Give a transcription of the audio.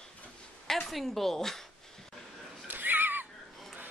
Effing bull.